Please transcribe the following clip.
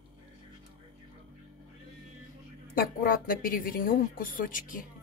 Аккуратно перевернем кусочки.